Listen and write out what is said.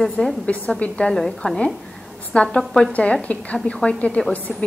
যে বিশ্ববিদ্যালয়খনে স্নাতক পৰ্যায়ত শিক্ষা বিষয়টো এটি ঐচ্ছিক।